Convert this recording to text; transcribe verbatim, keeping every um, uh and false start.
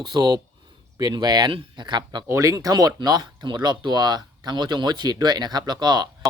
ลูกสูบเปลี่ยนแหวนนะครับแล้ว O-ring ทั้งหมดเนาะทั้งหมดรอบตัวทั้งหัวจงหัวฉีดด้วยนะครับ แล้วก็